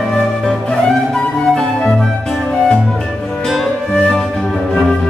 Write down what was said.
(no speech)